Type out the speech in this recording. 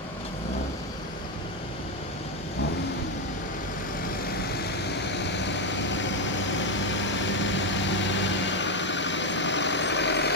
(no speech)